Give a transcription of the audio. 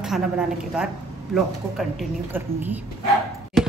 खाना बनाने के बाद ब्लॉग को कंटिन्यू करूँगी।